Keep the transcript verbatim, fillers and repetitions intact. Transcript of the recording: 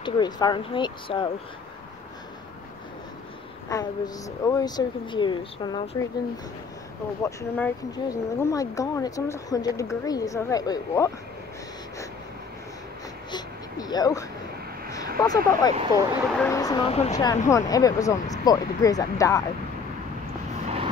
Degrees Fahrenheit, so I was always so confused when I was reading or watching American shows and like, oh my god, it's almost a hundred degrees. I was like, wait, what? Yo. What's about like forty degrees in our country? And hun, if it was almost forty degrees, I'd die.